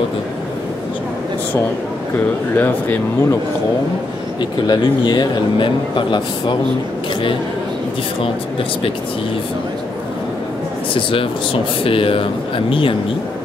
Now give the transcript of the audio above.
Sont que l'œuvre est monochrome et que la lumière elle-même, par la forme, crée différentes perspectives. Ces œuvres sont faites à Miami.